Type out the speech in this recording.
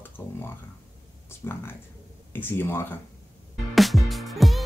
Te komen morgen. Dat is belangrijk. Ik zie je morgen.